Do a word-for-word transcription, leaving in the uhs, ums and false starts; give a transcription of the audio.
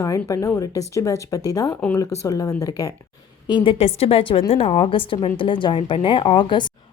Join பண்ண ஒரு test batch பற்றி தான் உங்களுக்கு சொல்ல வந்திருக்கேன். இந்த டெஸ்ட் பேட்ச் வந்து நான் ஆகஸ்ட் மந்தில் ஜாயின் பண்ணேன். ஆகஸ்ட்.